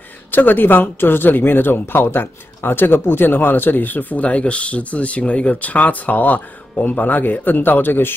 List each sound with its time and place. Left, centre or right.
0.3 s speech: left